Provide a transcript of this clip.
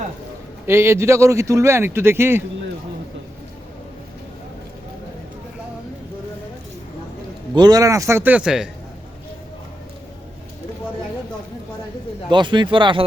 এই দুটা গরু কি তুলবেন একটু দেখি? গরুওয়ালা নাস্তা করতে গেছে, 10 মিনিট পরে আসা।